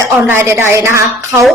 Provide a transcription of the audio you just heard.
ออนไลน์ใดๆนะคะเขา